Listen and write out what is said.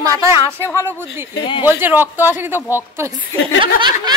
মাথায় আসে ভালো বুদ্ধি, বলছে রক্ত আসেনি তো ভক্ত এসেছে।